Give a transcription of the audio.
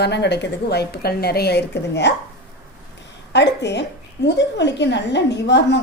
கிடைக்கிறதுக்கு வாய்ப்புகள் நிறைய இருக்குதுங்க. அடுத்து முதுகு வலிக்கு நல்ல நிவாரணம்.